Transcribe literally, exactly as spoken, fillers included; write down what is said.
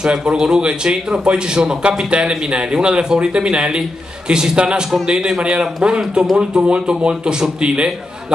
Cioè Borgoruga e Centro, poi ci sono Capitelle e Minelli, una delle favorite Minelli che si sta nascondendo in maniera molto molto molto molto sottile.